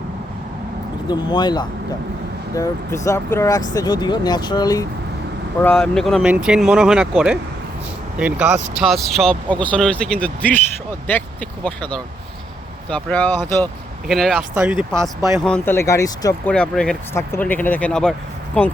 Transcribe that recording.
কিন্তু ময়লা, এটা প্রিজার্ভ করে রাখছে, যদিও ন্যাচারালি ওরা এমনি কোনো মেনটেন মনে হয় না করে। দেখেন গাছ ঠাস সব অগোছানো হয়েছে, কিন্তু দৃশ্য দেখতে খুব অসাধারণ। তো আপনারা হয়তো এখানে রাস্তায় যদি পাস বাই হন তাহলে গাড়ি স্টপ করে আপনারা এখানে থাকতে পারেন। এখানে দেখেন আবার।